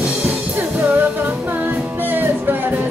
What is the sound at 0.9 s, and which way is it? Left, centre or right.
Music, right.